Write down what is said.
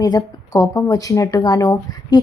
మీద కోపం వచ్చినట్టుగాను. ఈ.